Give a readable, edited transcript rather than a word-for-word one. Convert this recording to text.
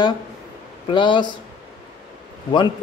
plus 1.